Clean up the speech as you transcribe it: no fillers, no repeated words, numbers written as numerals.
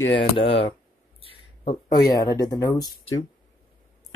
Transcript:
And, oh yeah, and I did the nose too.